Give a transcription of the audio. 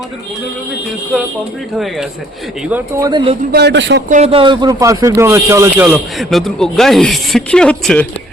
আমাদের মনোরমে চেঞ্জ করা কমপ্লিট হয়ে গেছে। এইবার তোমাদের নতুন পায়রাটা শখ করাতে হবে পুরো পারফেক্ট হবে। চলো চলো নতুন। গাইস, কি হচ্ছে?